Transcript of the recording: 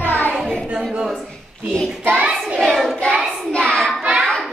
Dangaus. Piktas vilkas.